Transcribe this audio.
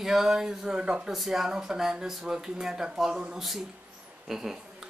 Here is Dr. Ciano Fernandez working at Apollo Nusi.